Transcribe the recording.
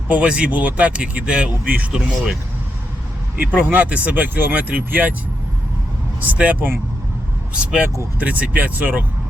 По вазі було так, як іде у бій штурмовик. І прогнати себе кілометрів 5 степом в спеку в 35-40.